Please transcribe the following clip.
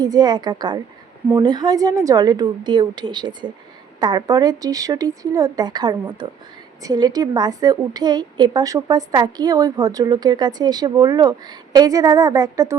ভিজে একাকার, মনে হয় যেন জলে ডুব দিয়ে উঠে এসেছে। তারপরের দৃশ্যটি ছিল দেখার মতো। ছেলেটি বাসে উঠেই এপাশ ওপাশ তাকিয়ে ওই ভদ্রলোকের কাছে এসে বলল, এই যে দাদা, ব্যাগটা।